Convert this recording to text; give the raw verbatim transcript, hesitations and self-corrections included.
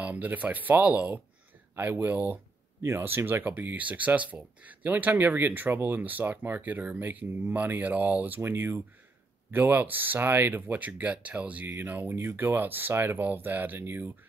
Um, that if I follow, I will, you know, it seems like I'll be successful. The only time you ever get in trouble in the stock market or making money at all is when you go outside of what your gut tells you, you know, when you go outside of all of that and you